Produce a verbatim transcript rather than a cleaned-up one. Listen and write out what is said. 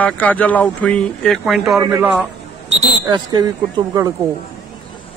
काजल out हुई, एक point और मिला एसकेवी कुतुबगढ़ को।